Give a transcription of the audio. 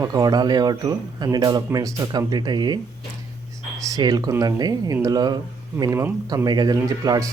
ఒక వడా లేఅవుట్ అన్ని డెవలప్మెంట్స్తో కంప్లీట్ అయ్యి సేల్కుందండి. ఇందులో మినిమం 90 గజాల నుంచి ప్లాట్స్.